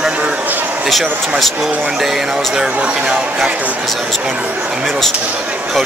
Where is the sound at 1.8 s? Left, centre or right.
Centre.